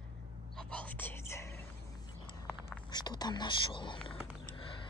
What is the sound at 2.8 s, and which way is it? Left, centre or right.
Speech, centre.